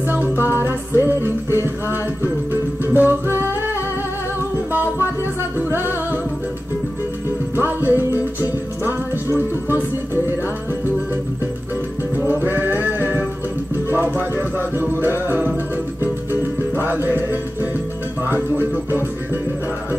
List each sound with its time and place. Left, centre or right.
0.1 s music: right
5.7 s music: right
7.5 s music: right
12.3 s music: right